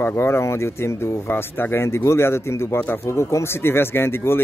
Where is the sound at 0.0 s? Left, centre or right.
Left.